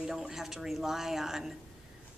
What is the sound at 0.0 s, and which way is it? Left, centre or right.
A woman's voice, centre.